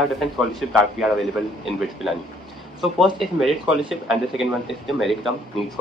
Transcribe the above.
Different scholarships that we are available in BITS Pilani. So first is merit scholarship and the second one is the merit cum need.